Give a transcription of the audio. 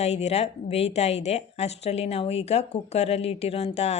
ಇದ್ದೀರಾ, ಬೇಯ್ತಾ ಇದೆ. ಅಷ್ಟರಲ್ಲಿ ನಾವು ಈಗ ಕುಕ್ಕರಲ್ಲಿ ಇಟ್ಟಿರುವಂಥ.